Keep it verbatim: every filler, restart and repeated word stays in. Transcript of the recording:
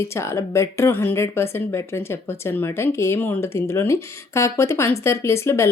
చాలా better, hundred percent better అని చెప్పొచ్చు అనమాట. ఇంకేమి ఉండదు ఇందులోని. కాకపోతే పంచదార ప్లేస్లో బెల్లం.